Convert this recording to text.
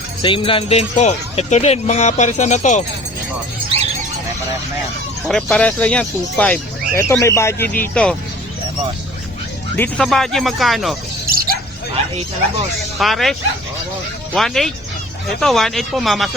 Same lang din po. Ito din, mga parisan na to. Pare-parehas na yan. Pare-pares lang yan, 2.5. Ito may budget dito. Ayan, boss. Dito sa budget magkano? 1.8 na lang, boss. Pares? Oo, boss. 1.8. Ito, 1.8 po, mama.